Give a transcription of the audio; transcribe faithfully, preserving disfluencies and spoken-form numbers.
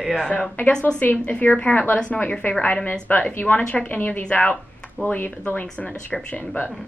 Yeah. So I guess we'll see. If you're a parent, let us know what your favorite item is. But if you want to check any of these out, we'll leave the links in the description. But mm.